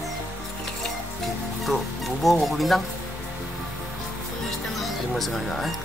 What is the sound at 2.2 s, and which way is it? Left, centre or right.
Speech, centre.